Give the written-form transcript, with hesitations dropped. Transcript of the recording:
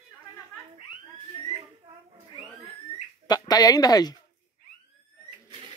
Tá aí ainda, Regi?